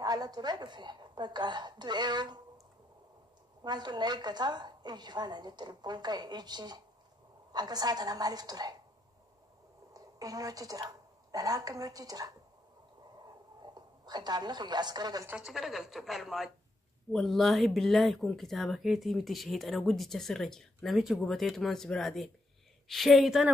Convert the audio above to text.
Ala turee dhufe bakka du'ee maaltu na eeggata iyyi faana jette lubbuun ka'e ijji haga isaa tana maaliif ture? Eenyu hojii jira? Dhalaa akkamii hojii jira? Kitaabni kiyya as garagalchee achi garagalchu dhalmaa. Wallaahi billaahi, kun kitaaba keetii miti, sheexana guddicha sirra jira. Namichi gubateetumaan si biraa deeme. Sheexana.